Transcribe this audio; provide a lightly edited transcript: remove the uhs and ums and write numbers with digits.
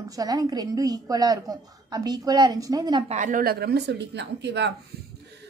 முடிச்சாலும் எனக்கு ரெண்டும் ஈக்குவலாக இருக்கும். அப்படி ஈக்குவலாக இருந்துச்சுன்னா இது நான் பேரலோகிராம்னு சொல்லிக்கலாம். ஓகேவா?